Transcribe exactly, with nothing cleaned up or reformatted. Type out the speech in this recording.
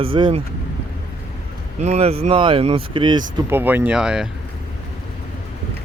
Магазин. Ну, не знаю, ну скрізь тупо воняє.